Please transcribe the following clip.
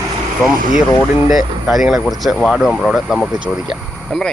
അപ്പം ഈ റോഡിന്റെ കാര്യങ്ങളെക്കുറിച്ച് വാർഡ് മെമ്പറോട് നമുക്ക് ചോദിക്കാം. മെമ്പറേ.